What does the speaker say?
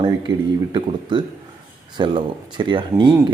மனைவிக்கு இடையே விட்டு கொடுத்து செல்லவும். சரியா? நீங்கள்.